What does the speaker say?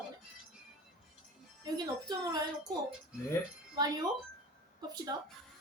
여긴 없음으로 해놓고 네. 마리오 갑시다.